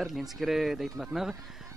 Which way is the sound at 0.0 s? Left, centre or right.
Centre.